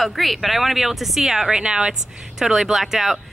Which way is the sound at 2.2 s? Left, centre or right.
Centre.